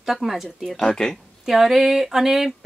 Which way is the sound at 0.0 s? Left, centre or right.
Centre.